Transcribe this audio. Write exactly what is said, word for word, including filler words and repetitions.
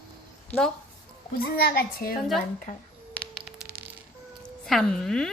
너? 고등어가 제일 던져. 많다. 삼.